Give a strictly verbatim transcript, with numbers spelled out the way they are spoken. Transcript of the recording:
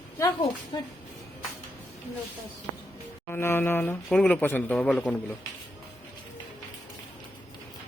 রাখো। না না না, কোনগুলো পছন্দ তোমার বলো, কোনগুলো?